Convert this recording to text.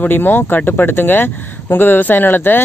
முடியுமோ கட்டுப்படுத்துங்க. உங்கள் விவசாய நிலத்தை.